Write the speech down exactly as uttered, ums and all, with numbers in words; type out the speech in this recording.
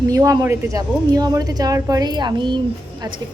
মিও আমোরেতে যাব। মিও আমোরেতে যাওয়ার পরেই আমি আজকে।